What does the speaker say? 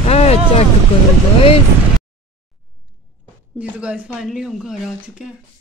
Check करो guys. जी तो guys, finally हम घर आ चुके हैं।